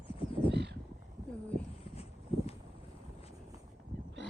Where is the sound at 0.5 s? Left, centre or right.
Right.